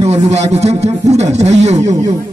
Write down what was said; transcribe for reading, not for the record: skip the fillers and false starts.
भन्नुभएको छ, पुरा सही हो।